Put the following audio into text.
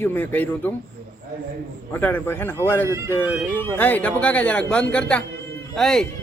મેં કર્યું તું અટાણે પછી ને સવારે. એ ટપુ કાકા, જરાક બંધ કરતા. એ.